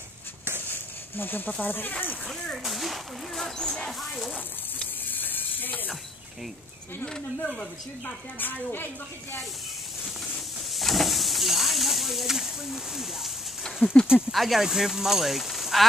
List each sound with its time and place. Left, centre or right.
0.7 s a sound: left
1.7 s speech: left
2.6 s speech: centre
3.5 s speech: centre
5.0 s a sound: left
7.1 s speech: centre
8.4 s speech: left
10.7 s a sound: centre
13.8 s speech: left
14.3 s speech: centre